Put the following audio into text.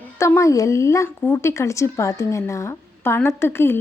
மொத்தமாக எல்லாம் கூட்டி கழித்து பார்த்தீங்கன்னா பணத்துக்கு.